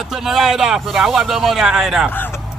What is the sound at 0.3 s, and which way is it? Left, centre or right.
Speech, centre.